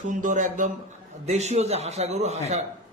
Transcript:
সুন্দর একদম দেশীয় যে হাসা গরু, হাসা।